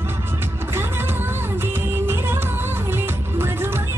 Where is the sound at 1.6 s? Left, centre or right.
Right.